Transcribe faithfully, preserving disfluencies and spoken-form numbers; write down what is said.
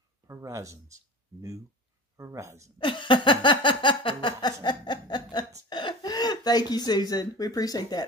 Horizons. New Horizons. New Horizons. Thank you, Susan. We appreciate that.